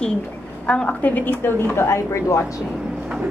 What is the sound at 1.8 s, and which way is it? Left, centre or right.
Speech, left.